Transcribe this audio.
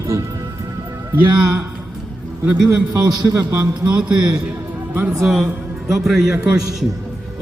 Ja robiłem fałszywe banknoty bardzo dobrej jakości.